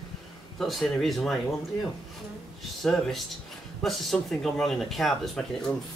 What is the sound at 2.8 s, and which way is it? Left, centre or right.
Speech, centre.